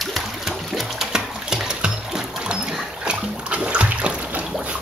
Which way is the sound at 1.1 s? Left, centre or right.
Centre.